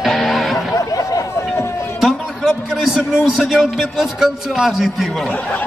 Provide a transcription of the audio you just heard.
Tam byl chlap, který se mnou seděl 5 let v kanceláři, ty vole.